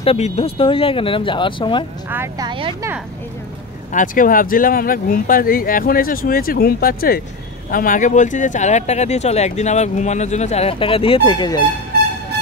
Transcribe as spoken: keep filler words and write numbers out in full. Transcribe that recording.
একটা বিধ্বস্ত হয়ে যায় কেন এরকম যাওয়ার সময়? আর টায়ার্ড না, এই জন্য। আজকে ভাবছিলাম আমরা ঘুম পা, এই এখন এসে শুয়েছি, ঘুম পাচ্ছে। আর মাকে বলছি যে চার হাজার টাকা দিয়ে চলো একদিন আবার ঘুমানোর জন্য চার হাজার টাকা দিয়ে থেকে যাই।